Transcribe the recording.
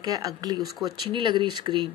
है अगली, उसको अच्छी नहीं लग रही स्क्रीन।